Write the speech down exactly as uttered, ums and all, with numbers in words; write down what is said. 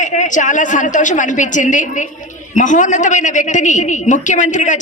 చాలా సంతోషం అనిపించింది. మహోన్నతమైన వ్యక్తిని ముఖ్యమంత్రిగా.